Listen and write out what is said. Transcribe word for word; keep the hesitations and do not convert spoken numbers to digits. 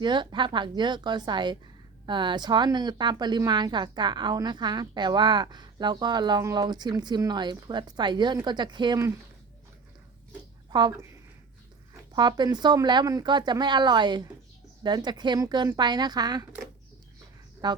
เยอะ ถ้าผักเยอะก็ใส่ ช้อนหนึ่งตามปริมาณค่ะกะเอานะคะ แต่ว่าเราก็ลองลองชิมชิมหน่อยเพื่อใส่เยอะก็จะเค็ม พอ พอเป็นส้มแล้วมันก็จะไม่อร่อย เดี๋ยวจะเค็มเกินไปนะคะ เรา